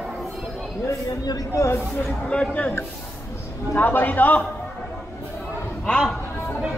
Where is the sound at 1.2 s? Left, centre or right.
Left.